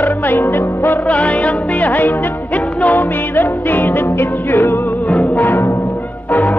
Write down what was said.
Mind it, for I am behind it. It's no me that sees it, it's you.